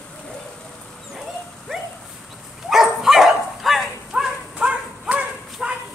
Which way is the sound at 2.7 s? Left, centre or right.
Centre.